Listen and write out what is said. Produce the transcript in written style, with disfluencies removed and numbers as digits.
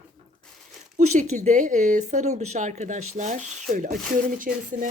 Bu şekilde sarılmış arkadaşlar. Şöyle açıyorum içerisine.